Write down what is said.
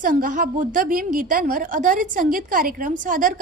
संघ हा बुद्ध भीम गीतांवर आधारित संगीत कार्यक्रम सादर.